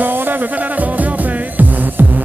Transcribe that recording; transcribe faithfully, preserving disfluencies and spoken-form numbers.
Everything and above your pain.